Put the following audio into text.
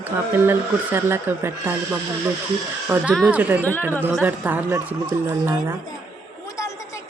ఇంకా పిల్లలకి కూడా సెర్లాక్ పెట్టాలి మా మున్నుకి. మా జున్ను చూడండి అక్కడ దోగడతా అన్నాడు చిన్న పిల్లోళ్ళలాగా.